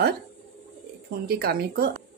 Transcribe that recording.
और खून की कमी को।